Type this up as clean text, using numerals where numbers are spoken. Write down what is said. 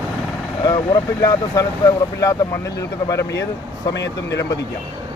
ഉറപ്പില്ലാത്ത സ്ഥലത്ത് ഉറപ്പില്ലാത്ത മണ്ണിൽ നിൽക്കുന്ന മരം ഏത് സമയത്തും നിലംപതിക്കാം.